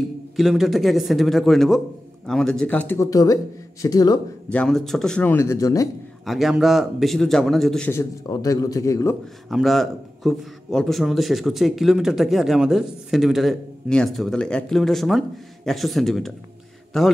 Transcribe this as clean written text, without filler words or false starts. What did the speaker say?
কিলোমিটারটাকে আগে সেন্টিমিটার করে নেব। আমাদের যে কাজটি করতে হবে সেটি হলো যে আমাদের ছোটো সোনামণিদের জন্যে আগে আমরা বেশি দূর যাব না, যেহেতু শেষের অধ্যায়গুলো থেকে এগুলো আমরা খুব অল্প সময়ের মধ্যে শেষ করছি। এই কিলোমিটারটাকে আগে আমাদের সেন্টিমিটারে নিয়ে আসতে হবে। তাহলে 1 কিলোমিটার সমান 100 সেন্টিমিটার। তাহলে।